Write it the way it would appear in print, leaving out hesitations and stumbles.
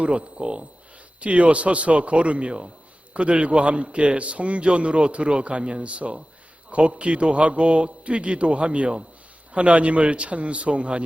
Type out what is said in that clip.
얻고 뛰어서서 걸으며 그들과 함께 성전으로 들어가면서 걷기도 하고 뛰기도 하며 하나님을 찬송하니.